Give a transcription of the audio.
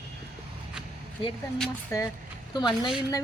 एकदम मस्त. तुम्हाला नवीन नवीन.